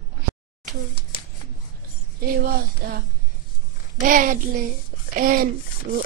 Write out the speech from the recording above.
He was badly and.